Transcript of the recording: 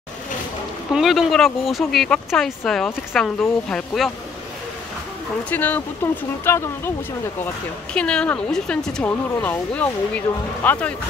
동글동글하고 속이 꽉 차 있어요. 색상도 밝고요. 덩치는 보통 중짜 정도 보시면 될 것 같아요. 키는 한 50cm 전후로 나오고요. 목이 좀 빠져있고.